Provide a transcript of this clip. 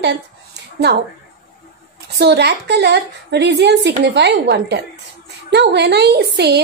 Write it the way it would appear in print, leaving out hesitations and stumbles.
Tenth. Now, so red color region signify 1/10. Now when I say